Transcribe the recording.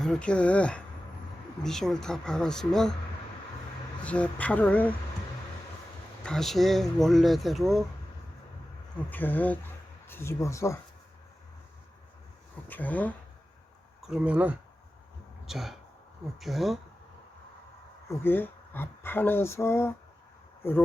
이렇게 미싱을 다 박았으면 이제 팔을 다시 원래대로 이렇게 뒤집어서 이렇게 그러면은 자, 이렇게 여기 앞판에서.